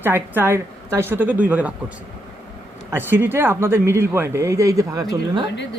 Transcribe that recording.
4 শতকে দুই ভাগে ভাগ করছি। আর সিঁড়িটা আপনাদের মিডিল পয়েন্টে, এই যে ফাঁকা চলবে না।